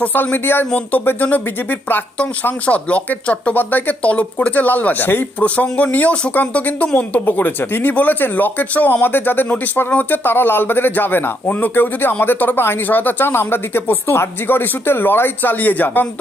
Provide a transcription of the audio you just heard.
Social মিডিয়ায় মন্তব্যের জন্য বিজেপির প্রাক্তন সাংসদ লকেট চট্টোপাধ্যায়কে তলব করেছে লালবাজার। সেই প্রসঙ্গ নিয়েও সুকান্ত কিন্তু মন্তব্য করেছেন। তিনি বলেছেন, লকেট সহ আমাদের যাদের নোটিশ পাঠানো হচ্ছে তারা লালবাজারে যাবে না, অন্য কেউ যদি আমাদের তরফে আইনি সহায়তা চান আমরা দিতে প্রস্তুত। আরজিকর ইস্যুতে লড়াই চালিয়ে যান। সুকান্ত।